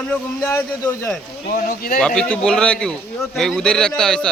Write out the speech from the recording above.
हम लोग घूमने आए थे दो जन। वापिस तू बोल रहा है क्यों? मैं उधर ही रखता है ऐसा।